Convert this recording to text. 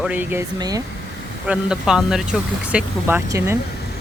Orayı gezmeyi. Buranın da puanları çok yüksek bu bahçenin.